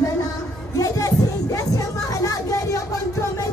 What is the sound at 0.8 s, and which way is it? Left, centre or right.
Music, left.